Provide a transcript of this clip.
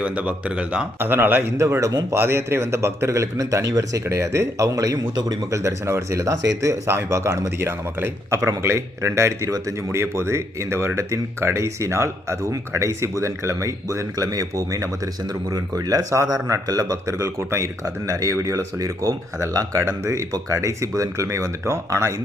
வந்த பக்தர்கள் தான். அதனால இந்த வருடமும் பாத யாத்திரை வந்த பக்தர்களுக்குன்னு தனி வரிசை கிடையாது. அவங்களையும் மூத்த குடிமக்கள் தரிசன வரிசையில தான் சேர்த்து சாமி பார்க்க அனுமதிக்கிறாங்க மக்களை. அப்புறம் மக்களை, 2025 முடிய போது. இந்த வருடத்தின் கடைசி நாள், அதுவும் கடைசி புதன்கிழமை. புதன்கிழமை எப்பவுமே நம்ம திருச்செந்தூர் முருகன் கோயிலில் சாதாரண நாட்களில் பக்தர்கள் கூட்டம் இருக்காதுன்னு நிறைய வீடியோவில் சொல்லியிருக்கோம். அதெல்லாம் கடந்து இப்போ கடைசி புதன்கிழமை வந்துட்டோம். ஆனால் இந்த